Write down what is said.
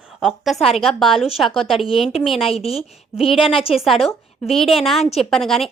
ఒక్కసారిగా బాలు షాక్ అవుతాడు. ఏంటి మీనా ఇది, వీడేనా చేశాడు, వీడేనా అని చెప్పాను. కానీ.